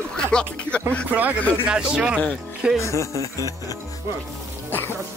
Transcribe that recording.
O croque do cachorro. Que isso? Mano.